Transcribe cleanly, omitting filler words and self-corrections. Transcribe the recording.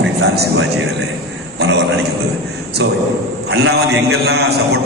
தான் சிவாஜி மனோகர் நடிக்கிறது. ஸோ அண்ணா வந்து எங்கெல்லாம் சப்போர்ட்.